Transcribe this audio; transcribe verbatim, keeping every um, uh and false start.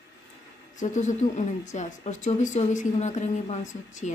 सतु सतु उनचास और चौबीस चौबीस की गुणा करेंगे पाँच सौ छियालीस।